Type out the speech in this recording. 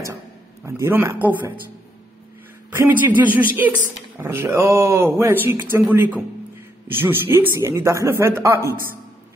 غنديرو معقوفات. Primitive ديال جوج x، رجعوه، هو هادشي كنت نقول لكم، جوج x يعني داخله في هاد a x.